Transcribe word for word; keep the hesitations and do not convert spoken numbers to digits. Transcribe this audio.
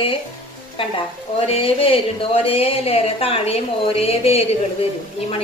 കണ്ട, ഒരേ വേരുണ്ട്, ഒരേ ഇലയുടെ താഴെയും ഒരേ വേരുകൾ വരും ഈ മണി.